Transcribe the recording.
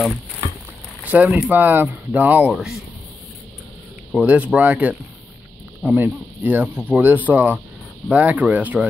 $75 for this bracket. I mean, yeah, for this backrest right.